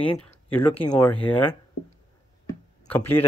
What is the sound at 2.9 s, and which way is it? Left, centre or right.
Speech, centre.